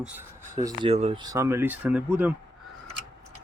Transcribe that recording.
Все зроблять. Саме лізти не будемо.